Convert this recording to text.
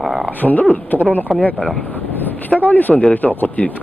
住んどるところの兼ね合いかな。北側に住んでる人はこっちに使